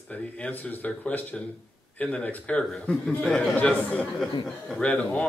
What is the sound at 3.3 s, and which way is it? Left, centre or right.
Speech, centre.